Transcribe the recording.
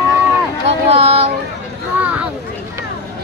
Wow.